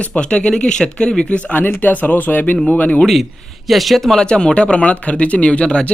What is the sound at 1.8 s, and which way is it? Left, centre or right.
Speech, left.